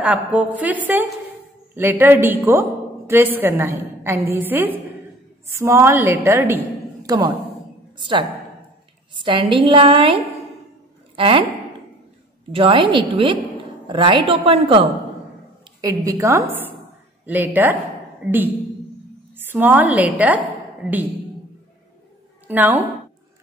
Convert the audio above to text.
आपको फिर से letter D को trace करना है and this is small letter D. Come on, start. Standing line and join it with right open curve. It becomes letter D, small letter D. Now.